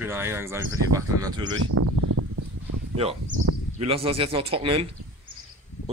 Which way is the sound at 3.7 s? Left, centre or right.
Centre.